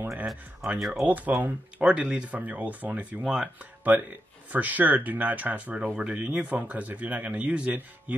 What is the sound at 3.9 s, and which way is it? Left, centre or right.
A man's voice, right.